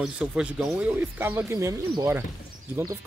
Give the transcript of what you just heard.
Se eu fosse Digão, eu ficava aqui mesmo e ia embora. Digão, tô ficando.